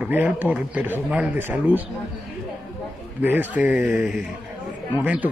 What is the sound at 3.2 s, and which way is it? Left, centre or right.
Speech, right.